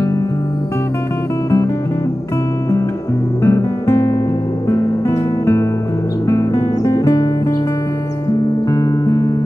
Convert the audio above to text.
(no speech)